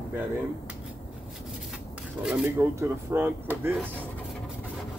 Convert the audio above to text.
That in. So let me go to the front for this.